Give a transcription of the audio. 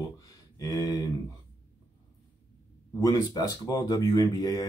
In women's basketball, WNBA.